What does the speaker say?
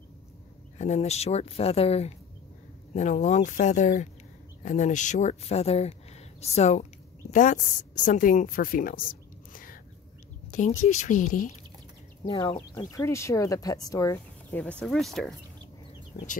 And then the short feather, and then a long feather, and then a short feather. So that's something for females. Thank you, sweetie. Now, I'm pretty sure the pet store gave us a rooster, which